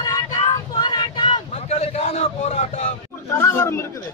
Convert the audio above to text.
மக்களுக்கான போராட்டம். தராதரம் இருக்குது.